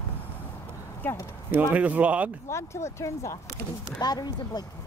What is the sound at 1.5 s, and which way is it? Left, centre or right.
Speech, right.